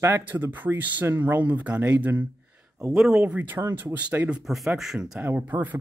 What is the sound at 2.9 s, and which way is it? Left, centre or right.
Speech, centre.